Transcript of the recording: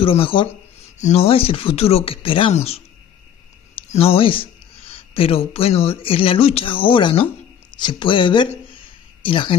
Mejor. No es el futuro que esperamos, no es, pero bueno, es la lucha ahora, ¿no? Se puede ver y la gente.